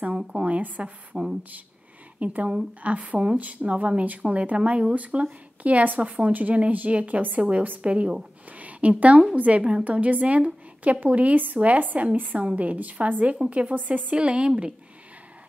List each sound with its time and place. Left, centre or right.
0.5 s speech: right
1.1 s a woman's voice: centre
2.1 s speech: right
4.9 s a woman's voice: right
9.6 s speech: right
14.1 s a woman's voice: right